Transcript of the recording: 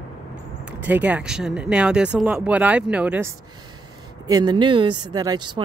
Take action. Now, there's a lot, what I've noticed in the news that I just want